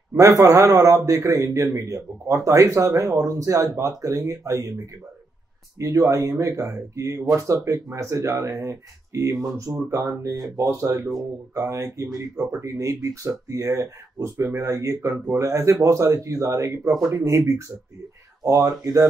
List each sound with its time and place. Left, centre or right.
0.1 s a man's voice: right
5.8 s a man's voice: right